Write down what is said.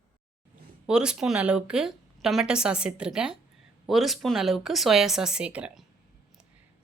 ஒரு ஸ்பூன் அளவுக்கு tomato sauce சேர்த்துருக்கேன். ஒரு ஸ்பூன் அளவுக்கு சோயா சாஸ் சேர்க்குறேன்.